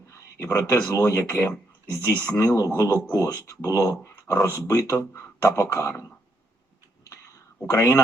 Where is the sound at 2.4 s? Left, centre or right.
Left.